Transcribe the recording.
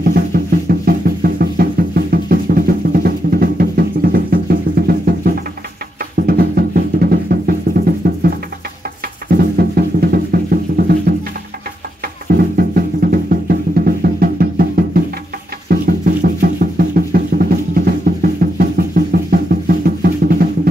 (no speech)